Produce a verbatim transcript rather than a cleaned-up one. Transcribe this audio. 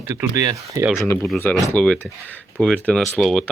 Туди, я вже не буду зараз ловити, повірте на слово.